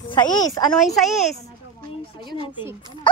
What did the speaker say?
Sais. Ano yung sais? Ayun, 6.